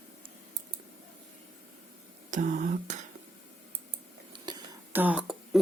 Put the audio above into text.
Так. Так.